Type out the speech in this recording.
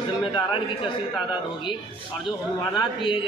ज़िम्मेदारान की कसीर तादाद होगी और जो उन्वानात दिए गए।